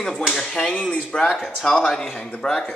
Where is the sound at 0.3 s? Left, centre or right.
Centre.